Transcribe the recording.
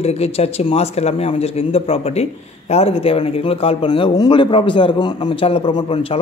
இருக்குது, church, mask எல்லாமே அமைஞ்சிருக்கு. இந்த ப்ராப்பர்ட்டி யாருக்கு தேவை நினைக்கிறீங்களோ கால் பண்ணுங்கள். உங்களுடைய ப்ராப்பர்ட்டிஸாக இருக்கும் நம்ம சேனலை ப்ரொமோட் பண்ணிச்சாலும்.